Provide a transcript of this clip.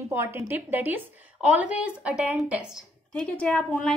Important tip, that is always attend test. ठीक है, चाहे आप ऑनलाइन।